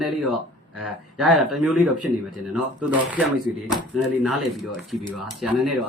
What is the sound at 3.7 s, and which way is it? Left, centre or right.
Speech, centre.